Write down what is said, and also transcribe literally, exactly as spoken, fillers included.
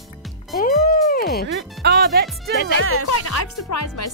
Mm. Mm. Oh, that's delicious. That's actually quite, I've surprised myself.